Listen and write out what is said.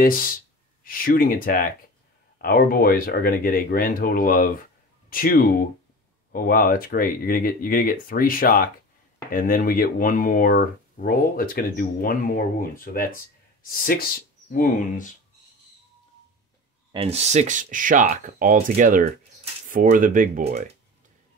This shooting attack, our boys are going to get a grand total of 2. Oh wow, that's great. You're gonna get 3 shock, and then we get 1 more roll. It's going to do 1 more wound. So that's 6 wounds and 6 shock altogether for the big boy.